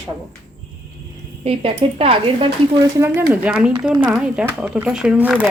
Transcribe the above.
এই প্যাকেটটা আগের বার কী করেছিলাম জানো, জানি তো না এটা অতটা সেরকমভাবে।